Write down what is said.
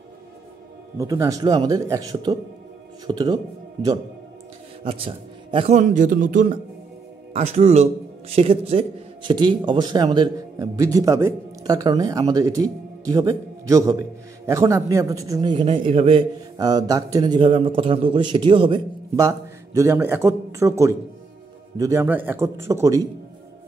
নতুন আসলো আমাদের 117 জন। আচ্ছা, এখন যেহেতু নতুন আসলো সেক্ষেত্রে সেটি অবশ্যই আমাদের বৃদ্ধি পাবে, তার কারণে আমাদের এটি কি হবে, যোগ হবে। এখন আপনি আপনার ছোট এখানে এইভাবে দাগ টেনে যেভাবে আমরা কথা অঙ্ক করি সেটিও হবে, বা যদি আমরা একত্র করি,